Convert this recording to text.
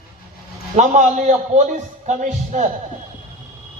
ನಮ್ಮ ಅಲ್ಲಿಯ police commissioner.